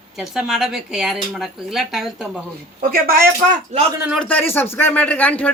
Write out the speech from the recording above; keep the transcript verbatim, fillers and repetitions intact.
ಕೆಲಸ ಮಾಡಬೇಕು, ಯಾರೇನು ಮಾಡಕ್ ಹೋಗಿಲ್ಲ. ಟವೆಲ್ ತೊಂಬ ಹೋಗಿ. ಓಕೆ, ಬಾಯಪ್ಪ. ಲಾಗ್ನ ನೋಡ್ತಾರಿ, ಸಬ್ಸ್ಕ್ರೈಬ್ ಮಾಡ್ರಿ, ಗಂಟೆ.